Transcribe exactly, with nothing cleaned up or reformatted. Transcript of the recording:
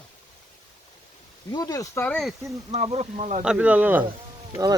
Люди старые, ты наоборот молодые. Ha, bir alana. Ala.